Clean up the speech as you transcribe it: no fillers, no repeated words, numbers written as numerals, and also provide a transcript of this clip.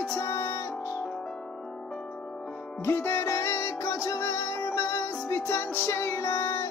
Biter. Giderek acı vermez biten şeyler.